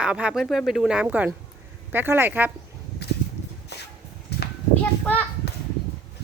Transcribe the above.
เอาพาเพื่อนๆไปดูน้ำก่อน แพ็คเท่าไหร่ครับ เพียกละ